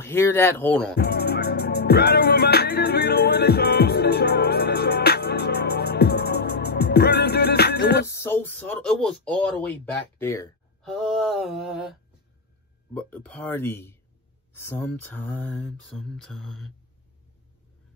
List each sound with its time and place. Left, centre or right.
0.0 s speech: centre
0.9 s music: left
8.1 s speech: centre